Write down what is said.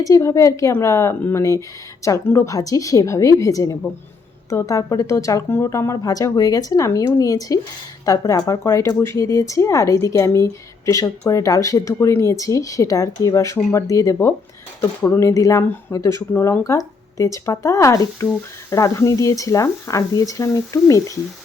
যেভাবে আর কি আমরা মানে চাল কুমড়ো ভাজি সেভাবেই ভেজে নেব। তো তারপরে তো চাল কুমড়োটা আমার ভাজা হয়ে গেছে, নামিয়েও নিয়েছি। তারপরে আবার কড়াইটা বসিয়ে দিয়েছি। আর এইদিকে আমি প্রেশার কুকারে ডাল সেদ্ধ করে নিয়েছি, সেটা আর কি এবার সোমবার দিয়ে দেব। তো ফোড়নে দিলাম হয়তো শুকনো লঙ্কা, তেজপাতা আর একটু রাঁধুনি দিয়েছিলাম, আর দিয়েছিলাম একটু মেথি।